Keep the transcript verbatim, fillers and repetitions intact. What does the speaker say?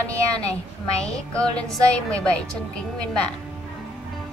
Này, máy cơ lên dây mười bảy, chân kính nguyên bản.